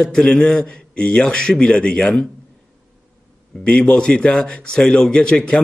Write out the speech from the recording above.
Tilini yaxshi biladigan, bevosita saylovgacha.